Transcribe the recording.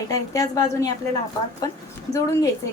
आहे त्याच बाजूने आपल्याला हा पार्ट पण जोडून घ्यायचा आहे.